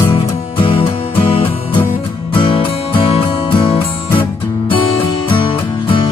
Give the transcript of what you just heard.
(no speech)